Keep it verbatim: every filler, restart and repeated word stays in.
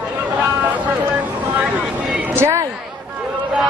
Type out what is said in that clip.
Jai.